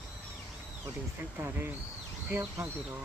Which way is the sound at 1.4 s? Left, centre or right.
Right.